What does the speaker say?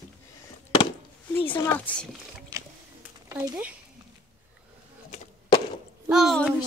Не, за малци. Ајде.